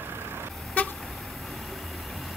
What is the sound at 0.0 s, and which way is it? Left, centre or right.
Vehicle, right.